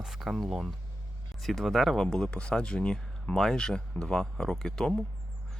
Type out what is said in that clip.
Сканлон. Ці два дерева були посаджені майже 2 роки тому.